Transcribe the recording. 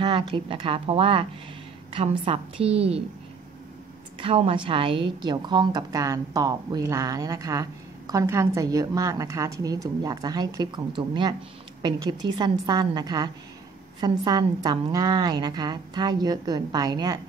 5 คลิปนะคะ เพราะว่าคำศัพท์ที่เข้ามาใช้เกี่ยวข้องกับการตอบเวลาเนี่ยนะคะ ค่อนข้างจะเยอะมากนะคะ ทีนี้จุ๋มอยากจะให้คลิปของจุ๋มเนี่ยเป็นคลิปที่สั้นๆนะคะ สั้นๆจำง่ายนะคะ ถ้าเยอะเกินไปเนี่ย